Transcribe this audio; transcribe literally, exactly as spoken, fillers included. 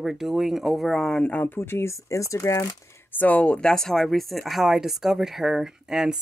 Were doing over on um, Poochie's Instagram. So that's how I recent how I discovered her. And